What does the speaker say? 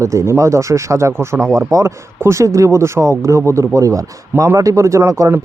নিমাই দাসের সাজা ঘোষণা হওয়ার পর খুশি গৃহবধূ সহ গৃহবধূর পরিবার। মামলাটি পরিচালনা করেন।